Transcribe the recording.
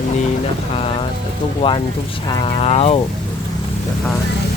นี้นะคะทุกวันทุกเช้า นะคะ